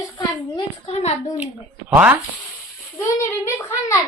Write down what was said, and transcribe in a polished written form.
मीच खाणार दोन्ही बी. हा. दोन्ही बी मीच खाणार.